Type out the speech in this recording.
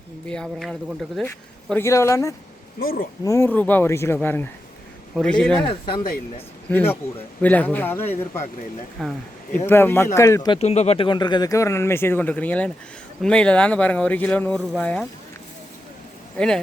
வியாபாரம் நடந்து கொண்டிருக்குது. ஒரு கிலோ எவ்வளோன்னு? 100 ரூபா. 100 ரூபா ஒரு கிலோ பாருங்கள். ஒரு கிலோ. சந்தை இல்லை, விலை கூட. விலை கூட. அதை எதிர்பார்க்குறேன் இல்லை. இப்போ மக்கள் இப்போ துன்பப்பட்டு கொண்டிருக்கிறதுக்கு ஒரு நன்மை செய்து கொண்டிருக்கிறீங்களே. உண்மையில் தானே பாருங்கள், ஒரு கிலோ 100 ரூபாயா என்ன?